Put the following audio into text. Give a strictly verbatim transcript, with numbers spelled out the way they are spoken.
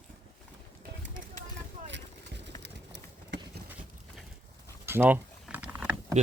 Jeszcze chyba na koniec. No.